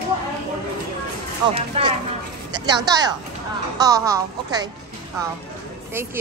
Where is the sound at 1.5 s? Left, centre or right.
Right.